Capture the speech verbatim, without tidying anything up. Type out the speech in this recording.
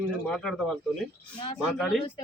మాట్లాడతా వాళ్ళతోని మాట్లాడి.